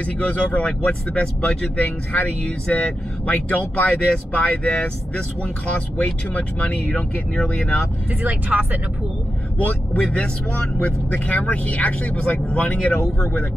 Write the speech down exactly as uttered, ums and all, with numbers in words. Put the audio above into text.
He goes over like what's the best budget things, how to use it, like don't buy this, buy this. This one costs way too much money, you don't get nearly enough. Does he like toss it in a pool? Well, with this one, with the camera, he actually was like running it over with a